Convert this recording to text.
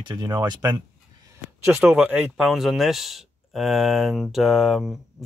You know, I spent just over £8 on this, and